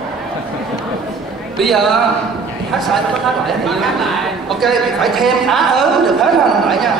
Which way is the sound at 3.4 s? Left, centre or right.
Centre.